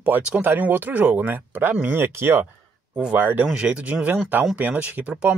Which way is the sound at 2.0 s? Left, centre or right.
Right.